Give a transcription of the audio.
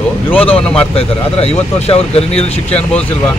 ವಿರೋಧವನ್ನು ಮಾಡ್ತಾ ಇದ್ದಾರೆ. ಆದರೆ 50 ವರ್ಷ ಅವರು ಕರಿನೀರಿನ ಶಿಕ್ಷೆ ಅನುಭವಿಸಿಲ್ವಾ?